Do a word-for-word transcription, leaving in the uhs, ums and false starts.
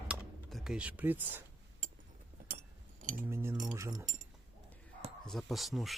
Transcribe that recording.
Такий шприц. Він мені нужен. Запасну.